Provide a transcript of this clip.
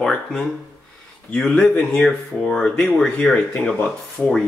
Apartment. You live in here for, they were here I think about 4